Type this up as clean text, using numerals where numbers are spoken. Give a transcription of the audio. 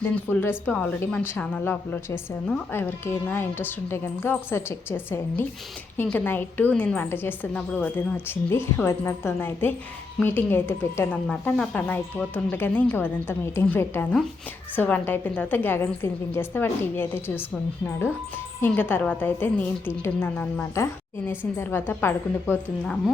దీని full recipe already మన ఛానల్లో అప్లోడ్ చేశాను. ఎవరికైనా ఇంట్రెస్ట్ ఉంటే కనుక ఒకసారి చెక్ చేసేయండి. ఇంకా నైట్ నేను వంట చేస్తున్నప్పుడు వదిన వచ్చింది. వదినతోనైతే మీటింగ్ అయితే పెట్టాను అనమాట. నా పని అయిపోతుండగానే ఇంకా వదినతో మీటింగ్ పెట్టాను. సో వంట అయిపోయిన తర్వాత గగన్ తినిపించేస్తే వాడు టీవీ అయితే చూసుకుంటున్నాడు. ఇంకా తర్వాత అయితే నేను తింటున్నాను అనమాట. తినేసిన తర్వాత పడుకుండిపోతున్నాము.